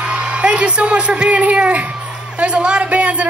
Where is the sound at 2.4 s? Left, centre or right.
Right.